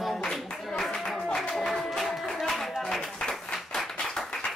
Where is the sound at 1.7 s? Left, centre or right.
Centre.